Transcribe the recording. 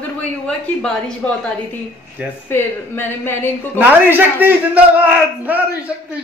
अगर वही हुआ कि बारिश बहुत आ रही थी। Yes. फिर मैंने इनको नारी शक्ति जिंदाबाद, नारी शक्ति।